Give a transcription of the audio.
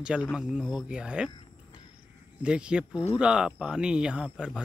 जलमग्न हो गया है। देखिए पूरा पानी यहाँ पर भर।